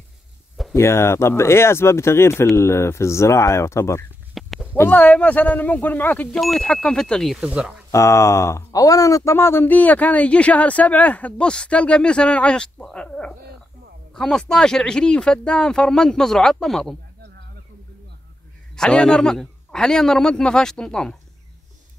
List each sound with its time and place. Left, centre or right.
0.7 s speech: left
4.4 s a sound: centre
4.9 s speech: left
6.3 s speech: centre
6.7 s speech: centre
7.3 s speech: centre
7.9 s speech: left
9.7 s speech: left; by 16.8 s centre
18.8 s speech: centre